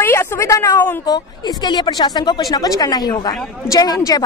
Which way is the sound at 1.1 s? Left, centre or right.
Left.